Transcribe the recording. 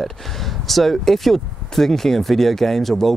So if you're thinking of video games or role